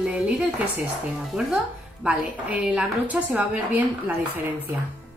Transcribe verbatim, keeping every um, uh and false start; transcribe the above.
De Lidl, que es este, ¿de acuerdo? Vale, eh, la brocha se va a ver bien la diferencia.